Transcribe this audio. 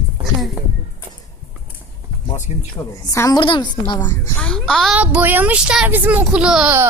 Maskeni çıkar oğlum. Sen burada mısın baba? Aa, boyamışlar bizim okulu.